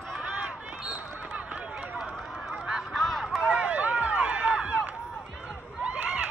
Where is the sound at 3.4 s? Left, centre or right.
Centre.